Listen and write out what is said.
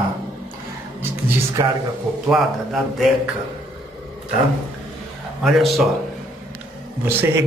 Descarga acoplada da Deca, tá? Olha só, você